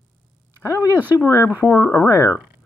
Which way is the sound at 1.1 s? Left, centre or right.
Left.